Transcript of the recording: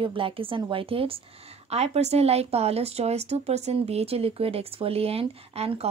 Your blackheads and whiteheads. I personally like Paula's Choice 2% BHA Liquid Exfoliant and.